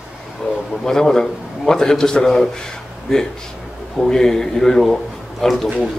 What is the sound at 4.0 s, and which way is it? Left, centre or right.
A man's voice, centre.